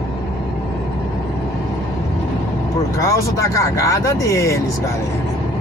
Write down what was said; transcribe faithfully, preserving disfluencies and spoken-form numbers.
Por causa da cagada deles, galera.